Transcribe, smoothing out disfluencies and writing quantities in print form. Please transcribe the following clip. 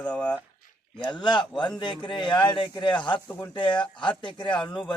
ಅದಾವ. ಎಲ್ಲ 1 ಎಕರೆ, 2 ಎಕರೆ, 10 ಗುಂಟೆ, 10 ಎಕರೆ ಹಣ್ಣು.